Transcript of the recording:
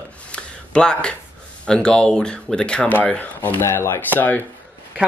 Black and gold with a camo on there like so.